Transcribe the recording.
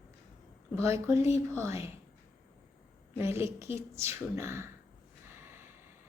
ভয় করলেই ভয়, নইলে কিচ্ছু না।